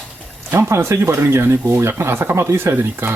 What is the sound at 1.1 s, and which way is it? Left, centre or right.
Speech, right.